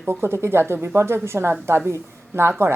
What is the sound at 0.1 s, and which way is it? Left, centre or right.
Speech, right.